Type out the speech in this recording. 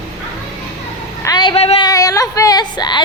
Ay, bye bye, Allah Hafez.